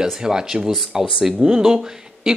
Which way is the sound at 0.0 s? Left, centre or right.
Right.